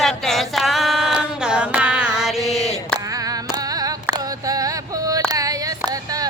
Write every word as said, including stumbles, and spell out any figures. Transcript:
સતસંગ મારે. કામ ક્રોધ ભૂલાય સત.